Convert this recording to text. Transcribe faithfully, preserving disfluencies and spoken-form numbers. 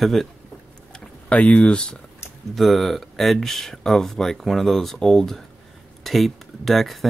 Pivot. I used the edge of like one of those old tape deck things.